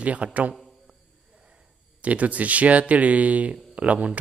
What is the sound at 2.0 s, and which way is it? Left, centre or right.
Speech, right.